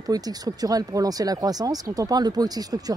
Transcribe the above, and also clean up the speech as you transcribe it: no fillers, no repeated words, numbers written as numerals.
Politique structurelle pour relancer la croissance. Quand on parle de politique structurelle,